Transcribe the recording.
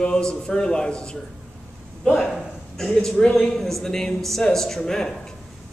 Goes and fertilizes her. But it's really, as the name says, traumatic.